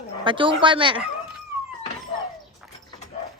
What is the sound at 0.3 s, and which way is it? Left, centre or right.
Speech, centre.